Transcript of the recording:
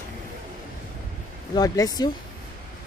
Lord bless you.